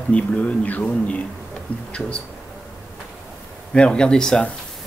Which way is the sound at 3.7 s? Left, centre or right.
Centre.